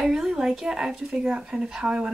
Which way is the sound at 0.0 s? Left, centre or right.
Centre.